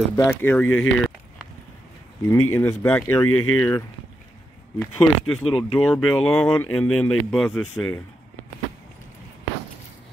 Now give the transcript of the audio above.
This back area here. We meet in this back area here. We push this little doorbell on and then they buzz us in.